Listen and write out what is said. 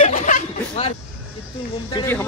इथून घुमता. क्योंकि हम.